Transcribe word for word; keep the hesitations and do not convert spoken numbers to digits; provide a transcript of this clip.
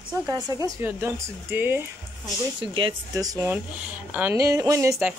So guys, I guess we are done today. I'm going to get this one, and when next I